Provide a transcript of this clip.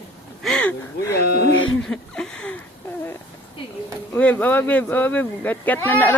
Buyag. Web, awa beb, awa beb. Gat-gat na na.